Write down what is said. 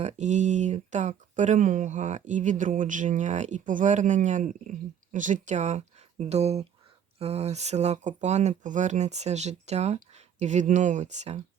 І так, перемога, і відродження, і повернення життя до села Копани, повернеться життя і відновиться.